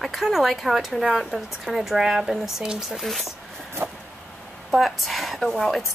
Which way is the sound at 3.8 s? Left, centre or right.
Right.